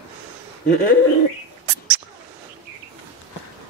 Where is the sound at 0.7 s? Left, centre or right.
Left.